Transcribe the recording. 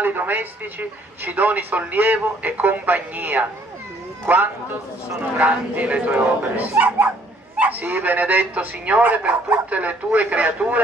Domestici ci doni sollievo e compagnia. Quanto sono grandi le tue opere, Signore. Sii benedetto, Signore, per tutte le tue creature.